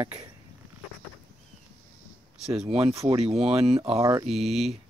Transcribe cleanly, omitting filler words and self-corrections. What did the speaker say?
It says 141 RE.